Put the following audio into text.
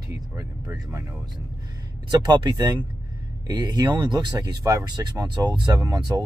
Teeth right in the bridge of my nose, and it's a puppy thing. He only looks like he's 5 or 6 months old, 7 months old.